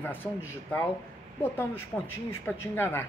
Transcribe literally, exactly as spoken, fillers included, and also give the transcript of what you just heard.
Ativação digital, botando os pontinhos para te enganar.